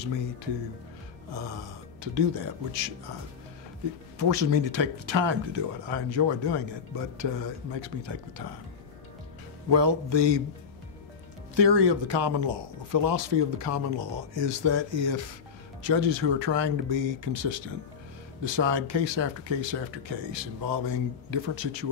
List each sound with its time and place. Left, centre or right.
0.0 s speech: right
1.3 s speech: right
4.2 s speech: right
9.7 s speech: right
11.5 s speech: right